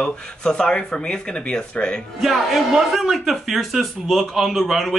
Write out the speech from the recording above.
So sorry, for me it's gonna be a stray. Yeah, it wasn't like the fiercest look on the runway.